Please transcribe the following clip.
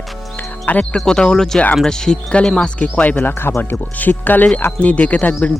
আরেকটা কথা হলো যে আমরা শীতকালে মাছকে কয় বেলা খাবার দেবো। শীতকালে আপনি দেখে থাকবেন।